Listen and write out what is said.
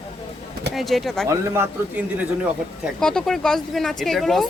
এই যে এটা দেখেন। অনলি মাত্র 3 দিনের জন্য অফার থাকবে। কত করে গজ দিবেন আজকে এগুলো? এটা গজ।